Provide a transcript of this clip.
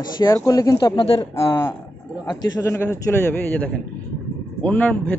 Share করলে কিন্তু আপনাদের আত্মীয় স্বজনের কাছে চলে যাবে। এই যে দেখেন ওনার।